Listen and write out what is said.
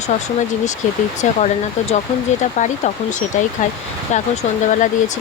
সবসময় জিনিস খেতে ইচ্ছা করে না, তো যখন যেটা পারি তখন সেটাই খাই। তো এখন সন্ধ্যাবেলা দিয়েছি।